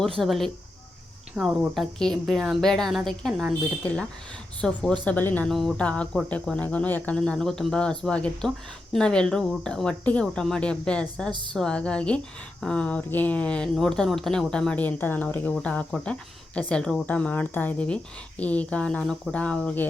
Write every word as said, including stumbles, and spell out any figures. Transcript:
Forcibly ಅವ್ರು ಊಟಕ್ಕೆ ಬೇಡ ಅನ್ನೋದಕ್ಕೆ ನಾನು ಬಿಡ್ತಿಲ್ಲ. ಸೊ ಫೋರ್ಸಬಲಿ ನಾನು ಊಟ ಹಾಕ್ಕೊಟ್ಟೆ ಕೊನೆಗೂ, ಯಾಕಂದರೆ ನನಗೂ ತುಂಬ ಹಸಿವಾಗಿತ್ತು. ನಾವೆಲ್ಲರೂ ಊಟ ಒಟ್ಟಿಗೆ ಊಟ ಮಾಡಿ ಅಭ್ಯಾಸ. ಸೊ ಹಾಗಾಗಿ ಅವ್ರಿಗೆ ನೋಡ್ತಾ ನೋಡ್ತಾನೆ ಊಟ ಮಾಡಿ ಅಂತ ನಾನು ಅವರಿಗೆ ಊಟ ಹಾಕ್ಕೊಟ್ಟೆ. ಎಸ್, ಎಲ್ಲರೂ ಊಟ ಮಾಡ್ತಾಯಿದ್ದೀವಿ. ಈಗ ನಾನು ಕೂಡ ಅವ್ರಿಗೆ.